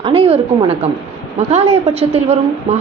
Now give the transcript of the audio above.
அனைவருக்கும் வணக்கம். மகாலய பட்சத்தில் வரும்.